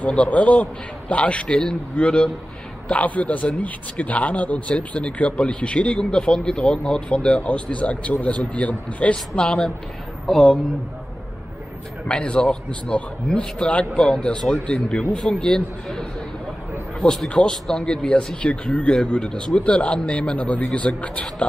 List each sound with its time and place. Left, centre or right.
0.0 s speech: centre
9.1 s speech: centre
12.1 s speech: centre
17.3 s speech: centre